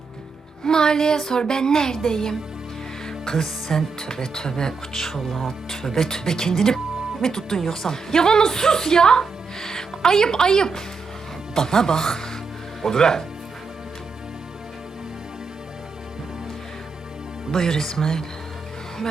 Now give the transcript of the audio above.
Mahalleye sor ben neredeyim? Kız sen tövbe tövbe uçula tövbe tövbe kendini mi tuttun yoksa? Ya bana sus ya. Ayıp ayıp. Bana bak. Kudret. Buyur İsmail.